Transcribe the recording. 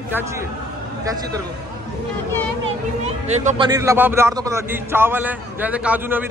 क्या चाहिए, क्या चाहिए तेरे को? एक तो पनीर लबाबदार तो पता लगी, चावल है जैसे काजू ने अभी।